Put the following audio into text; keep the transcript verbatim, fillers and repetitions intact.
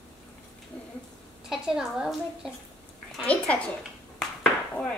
Mm-hmm. Touch it a little bit, just I did touch it. Orange.